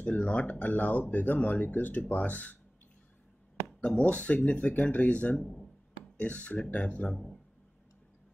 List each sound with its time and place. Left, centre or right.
0.0 s speech: left
3.8 s speech: left
5.4 s speech: centre
6.1 s speech: left
7.1 s speech: centre